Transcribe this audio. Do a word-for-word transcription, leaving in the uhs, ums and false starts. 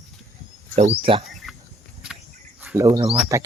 लवचा लव ना माता.